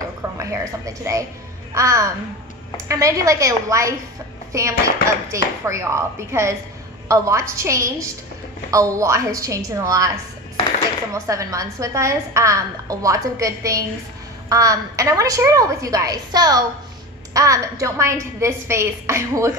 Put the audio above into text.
Go curl my hair or something today. I'm gonna do like a life family update for y'all because a lot's changed. A lot has changed in the last 6, almost 7 months with us. Lots of good things. And I want to share it all with you guys. So, don't mind this face. I look